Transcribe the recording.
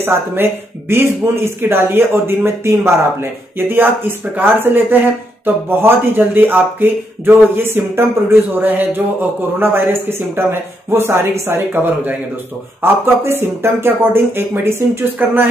साथ में 20 बूंद इसकी डालिए और दिन में 3 बार आप लें। यदि आप इस प्रकार से लेते हैं तो बहुत ही जल्दी आपकी जो ये सिम्टम प्रोड्यूस हो रहे हैं, जो कोरोना वायरस के सिम्टम है, वो सारे के सारे कवर हो जाएंगे। दोस्तों आपको आपके सिम्टम के अकॉर्डिंग एक मेडिसिन चूज करना है।